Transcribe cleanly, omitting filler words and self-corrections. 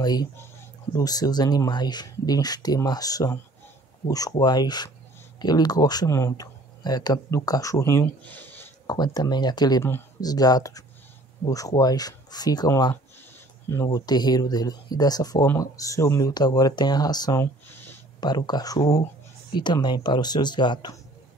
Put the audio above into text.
Aí dos seus animais de estimação, os quais ele gosta muito, né? Tanto do cachorrinho quanto também daqueles gatos, os quais ficam lá no terreiro dele. E dessa forma, seu Milton agora tem a ração para o cachorro e também para os seus gatos.